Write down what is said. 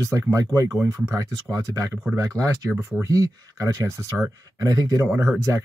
Just like Mike White going from practice squad to backup quarterback last year before he got a chance to start. And I think they don't want to hurt Zach.